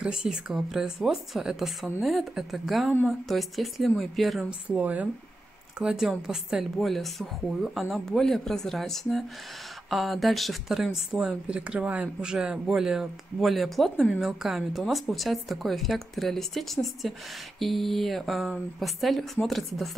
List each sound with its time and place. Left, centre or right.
0.0 s a woman's voice: centre
4.5 s a woman's voice: centre
5.8 s speech: centre